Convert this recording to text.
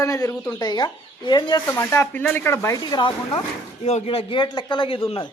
తిరుగుతుంటాయి. ఇక ఏం చేస్తామంటే ఆ పిల్లలు ఇక్కడ బయటికి రాకుండా ఇగో ఇక్కడ గేట్ లెక్కలకి ఇది ఉన్నది.